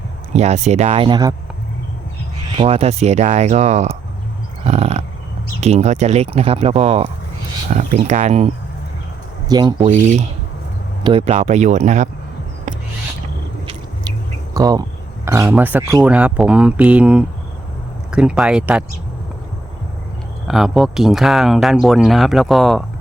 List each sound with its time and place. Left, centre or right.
0.3 s speech: right
2.6 s speech: right
9.5 s speech: centre
14.5 s speech: centre
20.5 s speech: centre